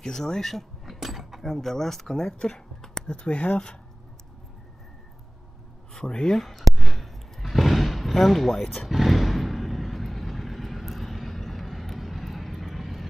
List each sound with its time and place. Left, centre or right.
0.0 s speech: centre
0.9 s speech: centre; by 3.7 s left
5.9 s speech: centre
6.8 s a sound: centre
8.8 s vehicle: centre